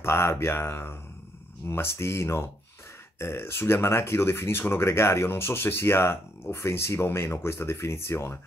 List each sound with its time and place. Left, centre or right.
0.0 s speech: left